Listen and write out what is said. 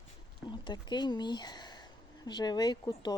Отакий мій живий куточок.